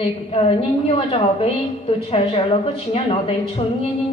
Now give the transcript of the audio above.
Nyiaj nyuaj rau hauv peb tus treasurer los kuj tsis nyob no, tes tshuav nyiaj nyuaj.